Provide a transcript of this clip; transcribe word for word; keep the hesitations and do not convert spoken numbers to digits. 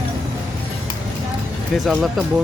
Neyse, Allah'tan bu.